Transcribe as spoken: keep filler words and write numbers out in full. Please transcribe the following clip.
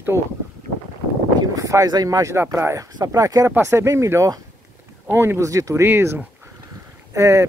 Que não faz a imagem da praia. Essa praia aqui era para ser bem melhor. Ônibus de turismo, é,